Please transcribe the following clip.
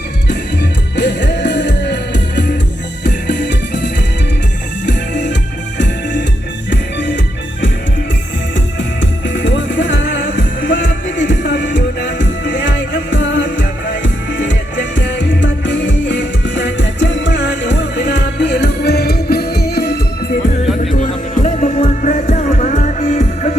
เฮ้ ห่วงความยุติธรรมอยู่นะ ให้อ้ายน้ำกอดจากใคร เสียจังใดบัดนี้ น่าจะเชิญมาในห้วงเวลาพี่ลงเวที สิเธอ และประมวลพระเจ้ามานี